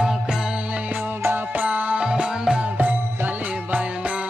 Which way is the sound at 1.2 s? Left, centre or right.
Right.